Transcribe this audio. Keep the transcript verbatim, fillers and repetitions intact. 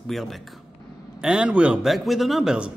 We are back. And we are back with the numbers.